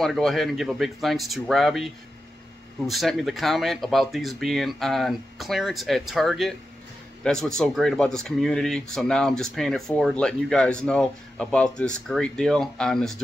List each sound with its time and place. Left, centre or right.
0.0 s speech: centre
2.9 s speech: centre